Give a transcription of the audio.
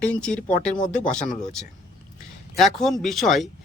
ইঞ্চির পটের মধ্যে বসানো রয়েছে। এখন বিষয়,